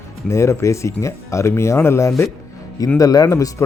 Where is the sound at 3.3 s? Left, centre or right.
Left.